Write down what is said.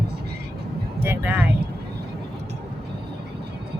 แจ้งได้